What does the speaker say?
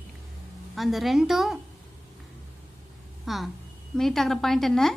அந்த ரெண்டும் மீட் ஆகிற பாயிண்ட் என்ன?